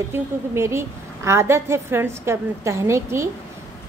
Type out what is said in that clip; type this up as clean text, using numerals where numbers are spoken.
हूँ, क्योंकि मेरी आदत है फ्रेंड्स कहने की।